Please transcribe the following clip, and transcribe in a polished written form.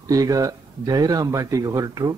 ಈಗ ಜಯರಾಮ್ ಬಾಟಿಗೆ ಹೊರಟರು.